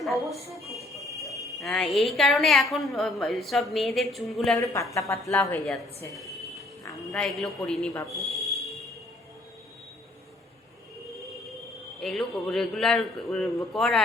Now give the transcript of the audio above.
অবশ্যই ক্ষতি করতে হবে। হ্যাঁ, এই কারণে এখন সব মেয়েদের চুলগুলো একবারে পাতলা পাতলা হয়ে যাচ্ছে। আমরা এগুলো করিনি বাপু, এগুলো রেগুলার কর।